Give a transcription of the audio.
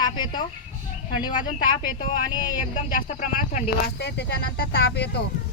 ताप येतो, थंडी वाजून ताप येतो आणि एकदम जास्त प्रमाणात थंडी वाजते, त्याच्यानंतर ताप येतो.